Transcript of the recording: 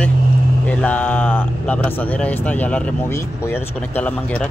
La abrazadera esta ya la removí. Voy a desconectar la manguera.